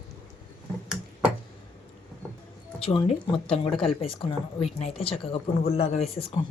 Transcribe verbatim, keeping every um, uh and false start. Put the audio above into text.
చూడండి, మొత్తం కూడా కలిపేసుకున్నాను. వీటిని అయితే చక్కగా పునుగుల్లాగా వేసేసుకుంటున్నాను.